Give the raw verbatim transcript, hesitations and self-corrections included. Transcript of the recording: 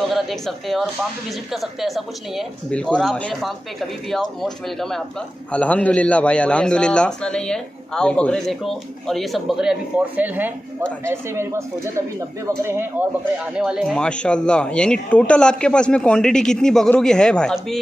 वगैरह देख सकते हैं और फार्म पे विजिट कर सकते हैं, ऐसा कुछ नहीं है। बिल्कुल। और आप मेरे फार्म पे कभी भी आओ, मोस्ट welcome है आपका। अल्हम्दुलिल्लाह भाई, अल्हम्दुलिल्लाह। मसला नहीं है, आओ बकरे देखो। और ये सब बकरे अभी फॉर सेल हैं और ऐसे मेरे पास सोजत अभी नब्बे बकरे हैं और बकरे आने वाले हैं। माशाअल्लाह। यानी टोटल आपके पास में क्वांटिटी कितनी बकरों की है भाई? अभी?